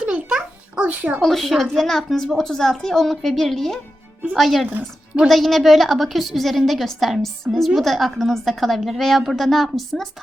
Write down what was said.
Birlikten oluşuyor. Oluşuyor diye ne yaptınız? Bu 36'yı onluk ve birliği ayırdınız. Burada yine böyle abaküs üzerinde göstermişsiniz. Bu da aklınızda kalabilir. Veya burada ne yapmışsınız?